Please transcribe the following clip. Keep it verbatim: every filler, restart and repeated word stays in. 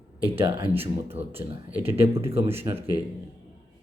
এটা আইনসম্মত হচ্ছে না। এটা ডেপুটি কমিশনারকে।